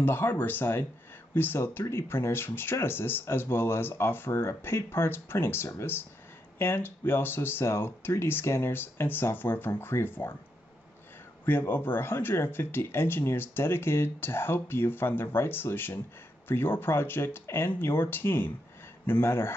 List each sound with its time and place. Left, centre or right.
0.0 s speech: left
11.4 s speech: left